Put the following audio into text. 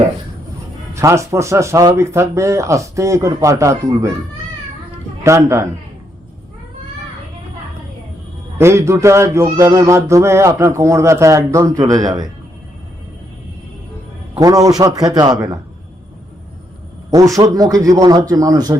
শ্বাস প্রশ্বাস স্বাভাবিক থাকবে, আস্তে করে পাটা তুলবেন, টান টান। এই দুটা যোগব্যায়ামের মাধ্যমে আপনার কোমর ব্যথা একদম চলে যাবে, কোনো ঔষধ খেতে হবে না। ঔষধমুখী জীবন হচ্ছে মানুষের।